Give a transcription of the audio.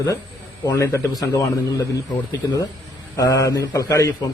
Online തട്ടിപ്പ് സംഘമാണ് നിങ്ങളുടെ പിന്നിൽ പ്രവർത്തിക്കുന്നത്. നിങ്ങൾ തൽക്കാലം ഈ ഫോൺ.